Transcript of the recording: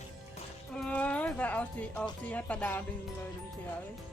เอ้ยไปเอาสีออกสีให้ประดาดื่มเลยลุงเสือเอ้ย